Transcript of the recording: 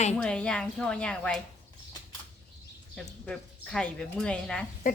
เมื่อยย่างช่อย่างไป แบบไข่แบบเมื่อยนะ.